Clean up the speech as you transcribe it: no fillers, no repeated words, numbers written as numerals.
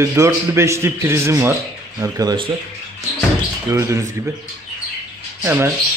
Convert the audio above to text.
Dörtlü beşli prizim var arkadaşlar. Gördüğünüz gibi. Hemen.